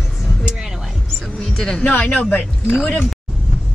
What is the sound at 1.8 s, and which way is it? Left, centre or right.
Speech, left.